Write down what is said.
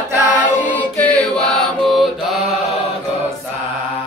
Hata ukiwa mdogo sana.